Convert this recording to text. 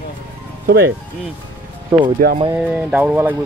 চবে। তো এতিয়া আমি দাউৰিব লাগিব।